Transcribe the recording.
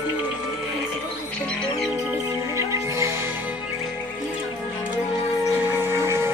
Mean a new principal has been born into this universe? You don't remember the last time I spoke.